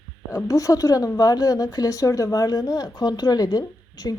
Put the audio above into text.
Bu faturanın varlığını, klasörde varlığını kontrol edin. Çünkü